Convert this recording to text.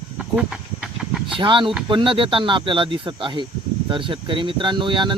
खूप छान उत्पन्न देताना आपल्याला दिसत आहे. तर शेतकरी मित्रांनो, यानंतर.